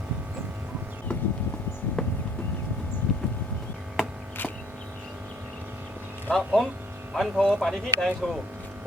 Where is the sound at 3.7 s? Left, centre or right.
Centre.